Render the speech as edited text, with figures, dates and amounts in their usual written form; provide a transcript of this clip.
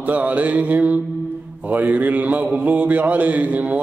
عليهم غير المغضوب عليهم.